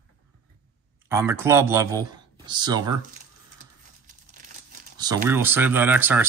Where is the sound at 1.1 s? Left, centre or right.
Centre.